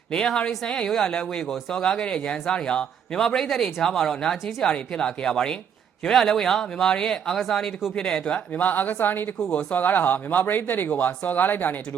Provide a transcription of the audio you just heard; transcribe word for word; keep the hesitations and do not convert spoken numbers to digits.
လီယမ်ဟာရီဆန်ရဲ့ရိုးရာလက်ဝှေ့ကိုစော်ကားခဲ့တဲ့ရန်စားတွေဟာမြန်မာပရိသတ်တွေကြားမှာတော့နာကျည်းစရာတွေဖြစ်လာခဲ့ရပါတယ်။ရိုးရာလက်ဝှေ့ဟာမြန်မာတွေရဲ့အားကစားနည်းတစ်ခုဖြစ်တဲ့အတွက်မြန်မာအားကစားနည်းတစ်ခုကိုစော်ကားတာဟာမြန်မာပရိသတ်တွေကိုပါစော်ကားလိုက်တာနဲ့အတူတူ။